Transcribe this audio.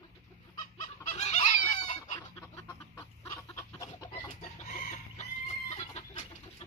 (no speech)